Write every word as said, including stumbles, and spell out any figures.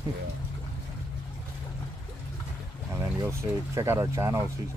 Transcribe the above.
Yeah. And then you'll see, check out our channels. He's